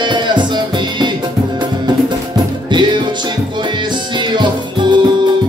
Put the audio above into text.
Essa vida eu te conheci, ó flor.